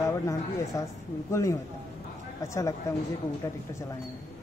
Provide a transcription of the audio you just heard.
थकावट नाम की एहसास बिल्कुल नहीं होता। अच्छा लगता है मुझे कुबोटा ट्रैक्टर चलाने में।